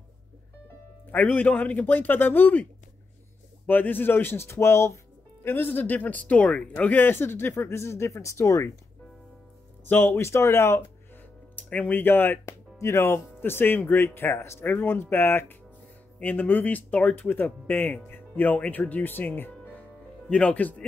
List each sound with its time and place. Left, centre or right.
1.1 s speech: left
3.6 s speech: left
5.4 s speech: left
6.8 s speech: left
9.8 s speech: left
11.7 s speech: left
20.2 s speech: centre